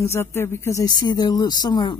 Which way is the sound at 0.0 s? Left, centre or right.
Centre.